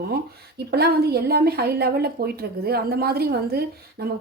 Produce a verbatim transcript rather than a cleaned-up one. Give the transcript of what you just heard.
இப்போல்லாம் வந்து எல்லாமே ஹை லெவலில் போயிட்டுருக்குது. அந்த மாதிரி வந்து நம்ம.